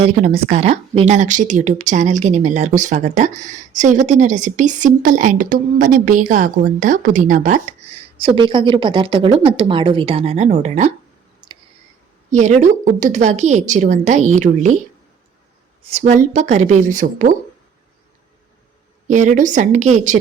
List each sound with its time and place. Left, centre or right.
0.0 s speech: right
12.3 s speech: right
15.8 s speech: right
19.0 s a woman's voice: right